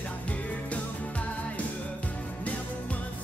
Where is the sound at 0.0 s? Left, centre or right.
Left.